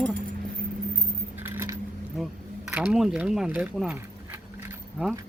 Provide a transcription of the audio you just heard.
밥 먹은 지 얼마 안 됐구나. 어?